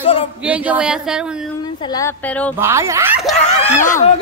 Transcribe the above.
Bien, yo voy a hacer una ensalada, pero... ¡Vaya! No.